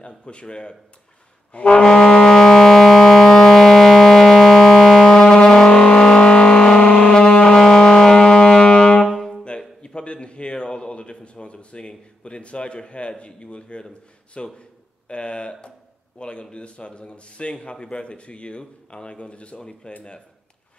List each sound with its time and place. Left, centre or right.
0.0 s a man's voice: left
1.5 s brass instrument: left
1.9 s music: left; by 5.2 s centre
5.2 s vehicle: left
6.8 s music: left
7.1 s music: left
9.8 s a sound: left
12.2 s a man's voice: left
13.2 s a sound: left
14.3 s a man's voice: left
15.0 s a sound: left
16.5 s a man's voice: left